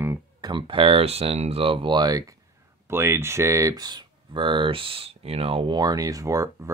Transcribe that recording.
Comparisons of like blade shapes versus, you know, Wharnie's